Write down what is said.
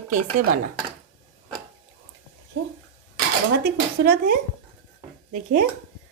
कैसे बना। देखिए बहुत ही खूबसूरत है। देखिए।